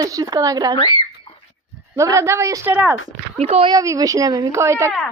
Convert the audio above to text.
Wszystko nagrane. Dobra, dawaj jeszcze raz. Mikołajowi wyślemy. Mikołaj tak.